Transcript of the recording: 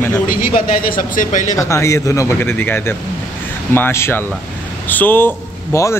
जोड़ी ही बताए थे सबसे पहले। हाँ, ये दोनों बकरे दिखाए थे अपने, माशाल्लाह। सो बहुत।